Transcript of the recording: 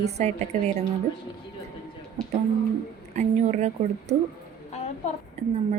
പീസായിട്ടൊക്കെ വരുന്നത്. അപ്പം 500 രൂപ കൊടുത്തു നമ്മൾ.